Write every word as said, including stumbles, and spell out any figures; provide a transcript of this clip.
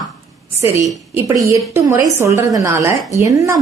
சரி, இப்படி எட்டு முறை சொல்றதுனால என்ன?